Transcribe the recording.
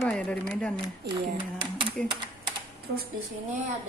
Ya, dari Medan ya. Iya. Oke. Terus di sini ada.